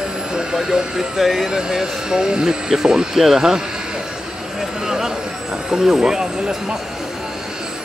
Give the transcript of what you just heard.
Vad jobbigt det är i det här små. Mycket folk är det här. Här kommer Johan. Alldeles matt.